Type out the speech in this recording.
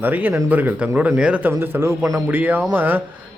நிறைய நண்பர்கள் தங்களோட நேரத்தை வந்து செலவு பண்ண முடியாமல்.